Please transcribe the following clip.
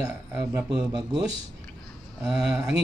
Berapa bagus. Angin.